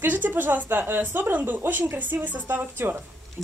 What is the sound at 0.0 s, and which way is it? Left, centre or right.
Speech, right.